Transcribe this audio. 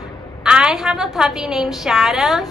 I have a puppy named Shadow.